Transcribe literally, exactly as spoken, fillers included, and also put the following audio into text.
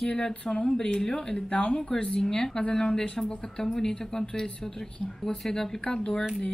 Ele adiciona um brilho, ele dá uma corzinha, mas ele não deixa a boca tão bonita quanto esse outro aqui. Eu gostei do aplicador dele.